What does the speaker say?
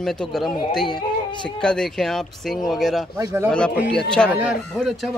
में तो गर्म होते ही हैं। सिक्का देखें आप, सिंग वगैरह, भाई गला पट्टी अच्छा बकरा, बहुत अच्छा।